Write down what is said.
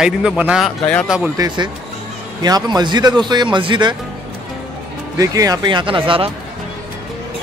दिन में बना गया था बोलते इसे। यहाँ पे मस्जिद है दोस्तों, ये मस्जिद है। देखिए यहाँ पे यहाँ का नज़ारा।